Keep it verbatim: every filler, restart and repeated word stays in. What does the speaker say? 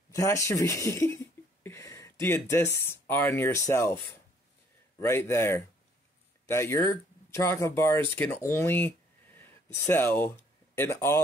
That should be the diss on yourself. Right there. That your chocolate bars can only sell in all.